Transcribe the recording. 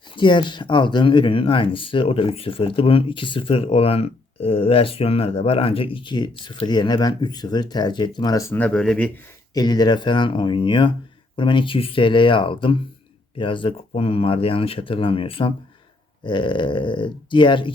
Diğer aldığım ürünün aynısı. O da 3.0'dı. Bunun 2.0 olan versiyonları da var. Ancak 2.0 yerine ben 3.0 tercih ettim. Arasında böyle bir 50 lira falan oynuyor. Bunu ben 200 TL'ye aldım. Biraz da kuponum vardı yanlış hatırlamıyorsam. Diğer